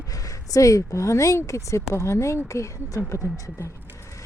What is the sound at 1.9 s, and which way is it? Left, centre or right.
Speech, left.